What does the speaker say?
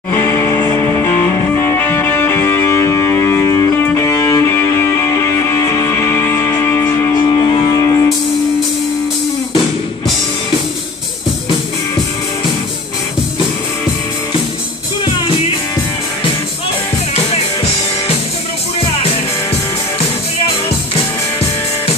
Sulle mani! Oh, sembra un funerale! Vediamo!